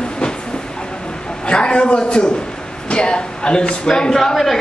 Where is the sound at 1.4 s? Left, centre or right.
Left; by 4.6 s centre.